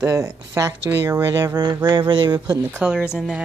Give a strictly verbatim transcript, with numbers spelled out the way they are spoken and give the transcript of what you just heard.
the factory or whatever, wherever they were putting the colors in that.